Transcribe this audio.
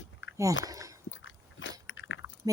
Yan.